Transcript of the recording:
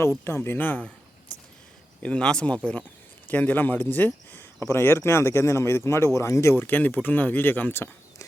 விட்டோம் அப்படின்னா இது நாசமாக போயிடும். கேந்தியெல்லாம் மடிஞ்சு அப்புறம் ஏற்கனவே அந்த கேந்தி நம்ம இதுக்கு முன்னாடி ஒரு அங்கே ஒரு கேந்தி போட்டுன்னு வீடியோ காமிச்சோம்.